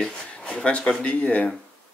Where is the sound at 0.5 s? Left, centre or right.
Left.